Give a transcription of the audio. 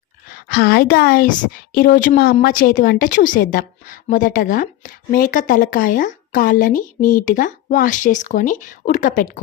Hi guys, ఈరోజు మా అమ్మ చేతి వంట చూసేద్దాం. మొదటగా మేక తలకాయ కాళ్ళని నీట్గా వాష్ చేసుకొని ఉడకపెట్టుకో.